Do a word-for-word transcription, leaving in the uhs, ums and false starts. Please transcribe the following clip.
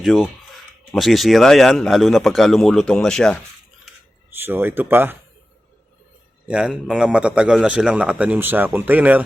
Medyo masisira yan, lalo na pagka lumulutong na siya. So ito pa. Yan, mga matatagal na silang nakatanim sa container.